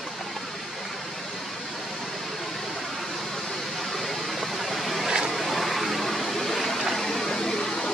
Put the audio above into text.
(no speech)